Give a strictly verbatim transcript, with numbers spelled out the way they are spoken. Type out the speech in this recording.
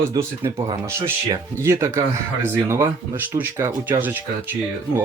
Досить непогано. Що ще? Є така резинова штучка, утяжечка, чи, ну,